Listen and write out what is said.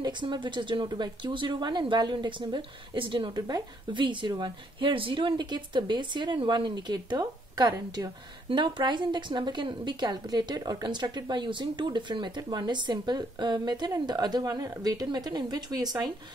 Index number, which is denoted by Q01, and value index number is denoted by V01. Here 0 indicates the base year and 1 indicates the current year. Now price index number can be calculated or constructed by using two different methods. One is simple method and the other one is weighted method, in which we assign